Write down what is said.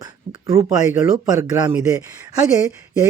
ರೂಪಾಯಿಗಳು per gram ಇದೆ. ಹಾಗೆ.